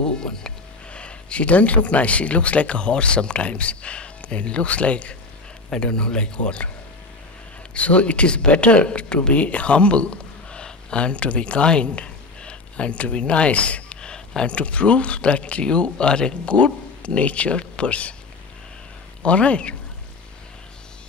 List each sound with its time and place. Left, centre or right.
0.2 s speech: centre
7.7 s speech: left
9.3 s speech: left
14.1 s a sound: centre
14.5 s speech: left
19.2 s speech: left